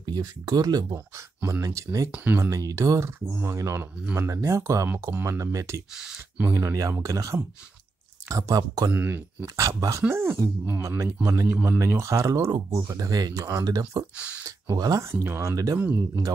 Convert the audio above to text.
Yëfi góor la. Bon, mën nañ ci nekk, mën nañuy door, moo ngi noonu, mën na neex quoi, ma ko mën na metti, moo ngi noonu, yaa ma gën a xam. Ah Pape, kon ah baax na, mën nañu xaar loolu. Bu ko defee ñu ànd dem fa, voilà, ñu ànd dem nga.